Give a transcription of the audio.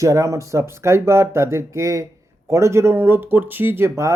যারা আমার সাবস্ক্রাইবার তাদেরকে করজোড়ে অনুরোধ করছি যে।